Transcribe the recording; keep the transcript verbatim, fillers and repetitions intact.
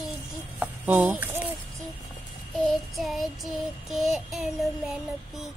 D Oo. E F G H I J K L M N O P.